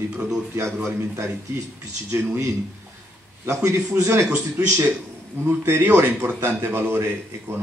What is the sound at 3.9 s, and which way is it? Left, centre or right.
Speech, right.